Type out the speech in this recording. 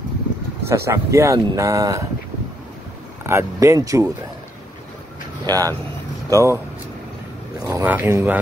Sasakyan na adventure. Yan. Ito. Ang aking